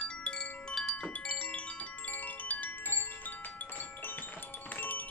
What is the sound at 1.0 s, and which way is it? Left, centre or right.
Music, left.